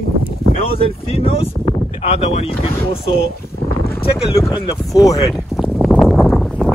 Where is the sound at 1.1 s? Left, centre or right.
Left.